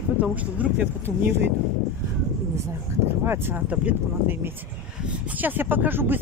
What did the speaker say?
Потому что вдруг я потом не выйду. Не знаю, как открывается, таблетку надо иметь. Сейчас я покажу быстро.